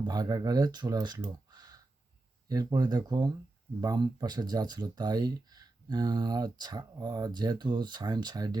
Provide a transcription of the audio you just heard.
ভাগ আকারে চলে আসলো। এরপরে দেখো, বাম পাশে যা ছিল তাই, যেহেতু সাইন 60।